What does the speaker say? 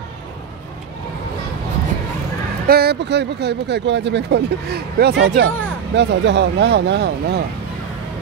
哎，不可以，不可以，不可以，过来这边，过来，不要吵架，不要吵架，好，拿好，拿好，拿好。